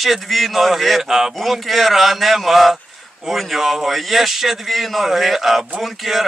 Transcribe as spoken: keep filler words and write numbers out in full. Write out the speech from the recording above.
Ще дві ноги, а бункера нема. У нього є ще дві ноги, а бункера.